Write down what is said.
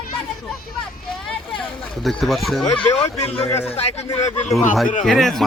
তো দেখতে পাচ্ছেন দুর্ভাগ্য।